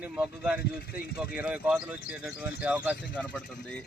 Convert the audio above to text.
మొగ్గు కానీ చూస్తే ఇంకొక 20 కోతలు వచ్చేటటువంటి అవకాశం కనపడుతుంది.